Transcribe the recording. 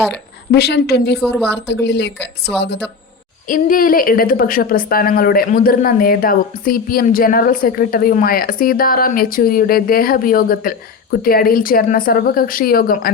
Vision 24 വാർത്തകളിലേക്ക് സ്വാഗതം. ഇന്ത്യയിലെ ഇടതുപക്ഷ പ്രസ്ഥാനങ്ങളുടെ മുതിർന്ന നേതാവും സിപിഎം ജനറൽ സെക്രട്ടറിയുമായ സീതാറാം യെച്ചൂരിയുടെ ദേഹവിയോഗത്തിൽ കുറ്റ്യാടിയിൽ ചേർന്ന സർവകക്ഷി യോഗം.